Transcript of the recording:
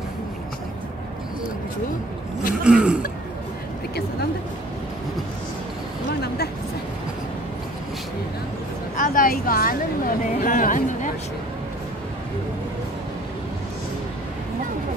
뺏겼어, 나온다. 음악 나온다. 아, 나 이거 아는 노래야. 응, 아는 노래?